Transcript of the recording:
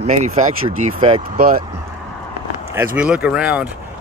Manufacturer defect, but as we look around,